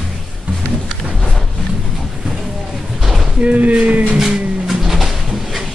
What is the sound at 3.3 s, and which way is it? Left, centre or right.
Speech, right.